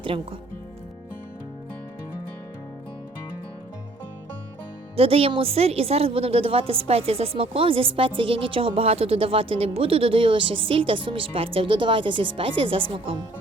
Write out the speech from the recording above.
Підтримку. Додаємо сир і зараз будемо додавати спеції за смаком. Зі спецій я нічого багато додавати не буду, додаю лише сіль та суміш перців. Додавайте всі спеції за смаком.